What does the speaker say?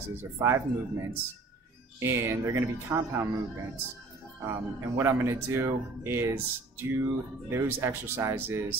Or 5 movements, and they're going to be compound movements. And what I'm going to do is do those exercises.